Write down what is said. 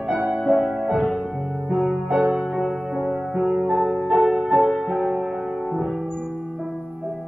(no speech)